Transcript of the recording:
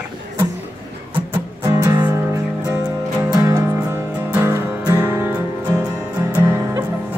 (no speech)